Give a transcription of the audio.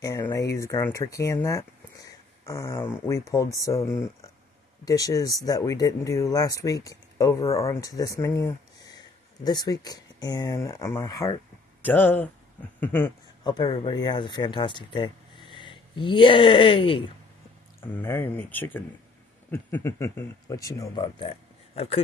And I use ground turkey in that. We pulled some dishes that we didn't do last week over onto this menu this week, and my heart, duh. Hope everybody has a fantastic day. Yay! Marry me chicken. What you know about that? I've cooked.